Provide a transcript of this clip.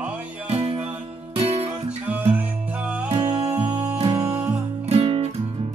Saya akan bercerita.